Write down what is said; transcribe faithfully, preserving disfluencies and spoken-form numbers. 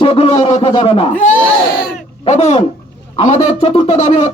সেগুলো আর রাখা যাবে না। এবং আমাদের চতুর্থ দাবি।